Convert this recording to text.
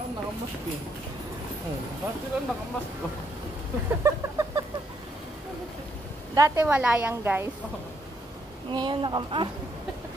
Nakamask eh. Oh, ba't sila nakamask oh? Dati wala yan, guys. Ngayon naka... Ah.